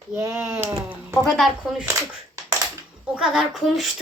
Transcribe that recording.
Yeah. O kadar konuştuk. O kadar konuştuk.